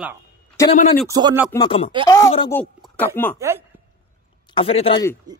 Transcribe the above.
Kɛnɛmana ni sokɔnɔna kuma kama. Tunkarankew ka kuma. Affaire étrangère.